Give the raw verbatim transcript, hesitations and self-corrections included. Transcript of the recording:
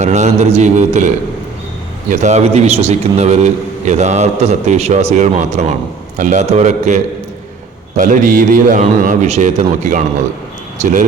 മരണാനന്തര ജീവിതത്തിൽ യഥാവിധി വിശ്വസിക്കുന്നവർ യഥാർത്ഥ സത്യവിശ്വാസികൾ മാത്രമാണ്. അല്ലാത്തവരൊക്കെ പല രീതിയിലാണ് ആ വിഷയത്തെ നോക്കിക്കാണുന്നത്. ചിലർ.